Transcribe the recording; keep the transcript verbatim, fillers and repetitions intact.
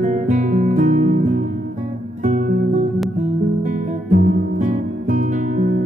(no speech)